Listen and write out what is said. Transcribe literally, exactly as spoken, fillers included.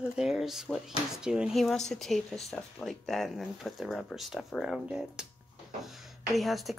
So there's what he's doing. He wants to tape his stuff like that and then put the rubber stuff around it. But he has to